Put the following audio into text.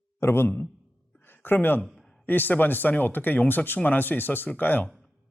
여러분, 그러면 이 스데반 집사님이 어떻게 용서 충만할 수 있었을까요?